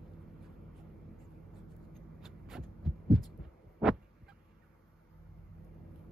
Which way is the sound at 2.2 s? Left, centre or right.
Centre.